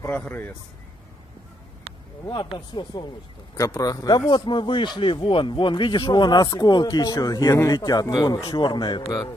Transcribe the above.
Прогресс. Ладно, все, солнышко. Копрогресс. Да вот мы вышли, вон, видишь, вон осколки еще, Ген, летят, вон черные. Да.